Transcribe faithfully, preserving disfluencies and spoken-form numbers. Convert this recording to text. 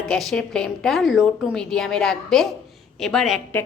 গ্যাসের ফ্লেমটা low to মিডিয়ামে রাখবে। এবার একটা।